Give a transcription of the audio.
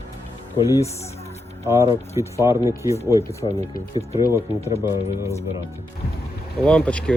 Коліс, арок, підфарників, ой, підфарників, підкрилок не треба розбирати. Лампочки.